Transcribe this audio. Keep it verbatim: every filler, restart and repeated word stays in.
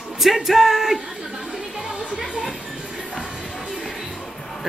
Titi!